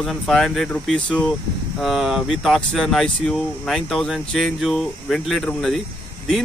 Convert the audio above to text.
500 rupees with oxygen ICU, 9,000 change ventilator ఉన్నది. దీని.